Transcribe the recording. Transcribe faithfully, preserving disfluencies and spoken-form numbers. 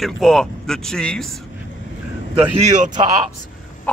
For the Chiefs, the Hilltops.